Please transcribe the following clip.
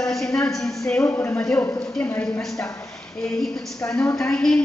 せな人生をこれまで送ってまいりました。いくつかの大変。